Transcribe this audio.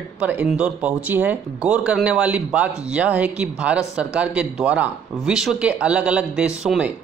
पर इंदौर पहुंची है। गौर करने वाली बात यह है कि भारत सरकार के द्वारा विश्व के अलग अलग देशों में।